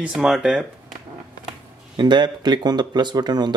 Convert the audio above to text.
Smart app. In the app, click on the plus button on the